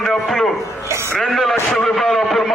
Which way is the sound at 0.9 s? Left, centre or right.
Right.